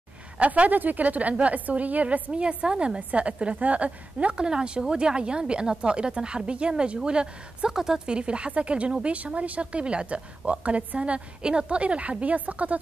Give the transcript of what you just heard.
أفادت وكالة الأنباء السورية الرسمية سانا مساء الثلاثاء نقلا عن شهود عيان بأن طائرة حربية مجهولة سقطت في ريف الحسكة الجنوبي شمال شرق البلاد. وقالت سانا إن الطائرة الحربية سقطت.